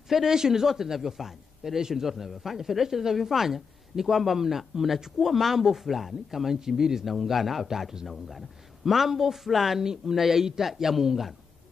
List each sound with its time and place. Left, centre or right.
0.1 s a man's voice: centre
7.1 s a man's voice: centre